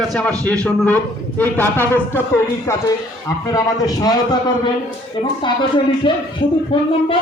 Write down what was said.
কাছে আমার শেষ অনুরোধ, এই ডাটাবেসটা তৈরির কাজে আপনারা আমাদের সহায়তা করবেন এবং কাগজে লিখে শুধু ফোন নম্বর।